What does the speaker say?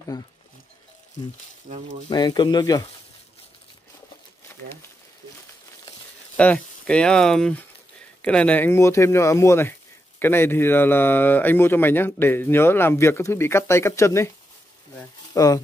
À. Ừ. Này anh cơm nước chưa? Đây, cái này này anh mua thêm cho mua này. Cái này thì là anh mua cho mày nhá, để nhớ làm việc các thứ bị cắt tay cắt chân đấy.